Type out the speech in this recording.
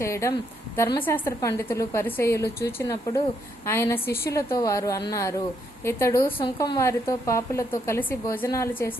చేయడం ధర్మశాస్త్ర పండితులు, పరిసయ్యులు చూచినప్పుడు ఆయన శిష్యులతో వారు అన్నారు, ఇతడు సుంకం వారితో పాపులతో కలిసి భోజనాలు చేస్తున్నాడు.